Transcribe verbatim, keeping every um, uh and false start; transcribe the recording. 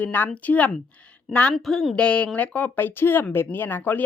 น้ำเชื่อม น้ำผึ้งแดงแล้วก็ไปเชื่อมแบบนี้นะก็เรียก